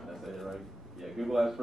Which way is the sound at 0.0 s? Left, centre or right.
Centre.